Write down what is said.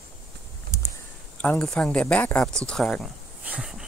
Angefangen, der Berg abzutragen.